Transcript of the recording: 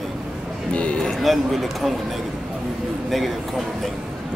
Yeah. Cause nothing really come with negative. Negative come with negative.